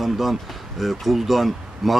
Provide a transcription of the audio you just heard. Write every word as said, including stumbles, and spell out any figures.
E, kuldan,